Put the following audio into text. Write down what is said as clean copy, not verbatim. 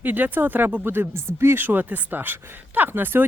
І для цього треба буде збільшувати стаж. Так, на сьогодні.